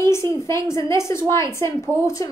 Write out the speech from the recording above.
Amazing things, and this is why it's important.